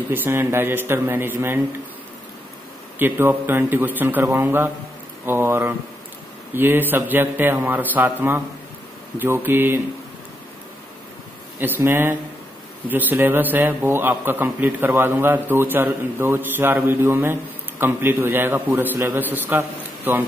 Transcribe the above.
Education and disaster management के top 20 question करवाऊंगा। और ये सब्जेक्ट है हमारा सातवां, जो कि इसमें जो सिलेबस है वो आपका कंप्लीट करवा दूंगा। दो चार वीडियो में कंप्लीट हो जाएगा पूरा सिलेबस इसका। तो हम।